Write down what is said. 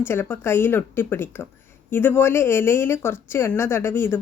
ചിലപ്പോൾ കയ്യിൽ ഒട്ടിപ്പിടിക്കും. ഇതുപോലെ ഇലയിൽ കുറച്ച് എണ്ണ തടവി.